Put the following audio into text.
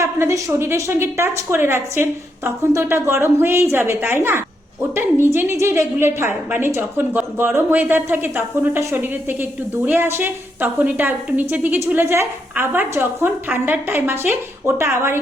আপনাদের শরীরের সঙ্গে টাচ করে রাখছেন, তখন তো ওটা গরম হয়েই যাবে, তাই না? ওটা নিজে নিজেই রেগুলেট হয়। মানে যখন গরম ওয়েদার থাকে তখন ওটা শরীরের থেকে একটু দূরে আসে, তখন এটা একটু নিচের দিকে ঝুলে যায়। আবার যখন ঠান্ডার টাইম আসে ওটা আবার।